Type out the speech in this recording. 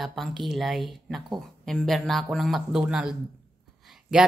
Pang kilay. Nako, member na ako ng McDonald. God.